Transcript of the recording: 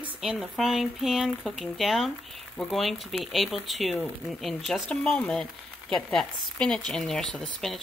In the frying pan, cooking down, we're going to be able to, in just a moment, get that spinach in there so the spinach